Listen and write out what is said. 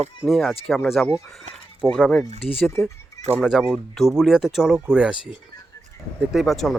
নিয়ে আজকে আমরা যাব প্রোগ্রামের ডিজেতে। তো আমরা যাব ধুবুলিয়াতে, চলো ঘুরে আসি। দেখতেই পাচ্ছ আমরা।